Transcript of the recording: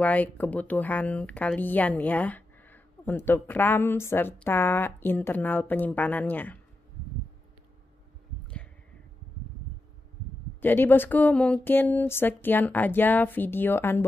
Kebutuhan kalian ya, untuk RAM serta internal penyimpanannya. Jadi bosku, mungkin sekian aja video unboxing.